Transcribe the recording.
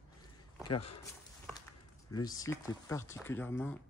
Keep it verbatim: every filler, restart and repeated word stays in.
Car le site est particulièrement